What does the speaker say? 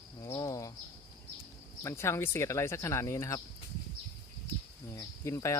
โอ้ มันช่างวิเศษอะไรสักขนาดนี้นะครับ นี่กินไป